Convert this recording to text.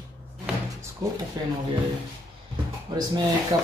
इसको ओपन हो गया ये। और इसमें एक।